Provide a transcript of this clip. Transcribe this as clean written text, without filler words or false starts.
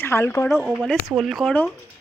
ঝাল করো, ও বলে শোল করো।